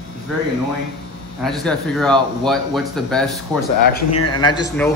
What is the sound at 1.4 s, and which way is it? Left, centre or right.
Speech, centre.